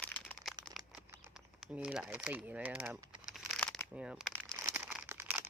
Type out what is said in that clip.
มีหลายสีเลยนะครับ นี่ครับ